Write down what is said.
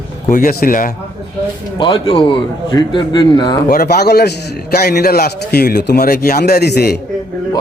কই গেছিলা? হয়তো শীতের দিন না। পরে পাগলের কাহিনীটা লাস্ট কি হইলো? তোমারে কি আন্দা দিছে?